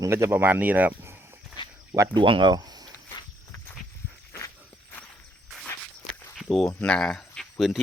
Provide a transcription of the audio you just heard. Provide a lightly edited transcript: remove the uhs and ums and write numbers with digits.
มันก็จะประมาณนี้นะครับ วัดดวงเรา ดูนาพื้นที่